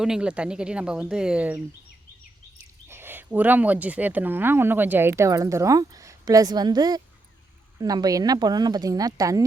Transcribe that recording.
ஈவினிங்கில் தண்ணி கட்டி நம்ம வந்து உரம் கொஞ்சம் சேர்த்துனோம்னா இன்னும் கொஞ்சம் ஹைட்டாக வளர்ந்துரும். ப்ளஸ் வந்து நம்ம என்ன பண்ணணும்னு பார்த்திங்கன்னா, தண்ணி.